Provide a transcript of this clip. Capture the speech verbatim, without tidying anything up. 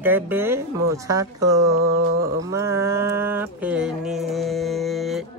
Debe mo sato ma peni.